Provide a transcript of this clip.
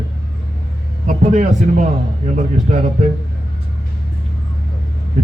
ತಪ್ಪದೇ ಆ ಸಿನಿಮಾ ಎಲ್ಲರಿಗೂ ಇಷ್ಟ ಆಗತ್ತೆ.